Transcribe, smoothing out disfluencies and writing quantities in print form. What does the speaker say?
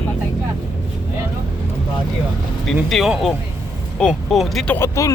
Patay ka. Ayan, oh. Ang bagyo ah. Tindi oh. Oh, dito ka, tol.